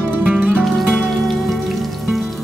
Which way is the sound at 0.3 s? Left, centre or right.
Right.